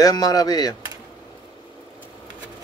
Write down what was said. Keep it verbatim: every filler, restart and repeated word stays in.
De maravilla.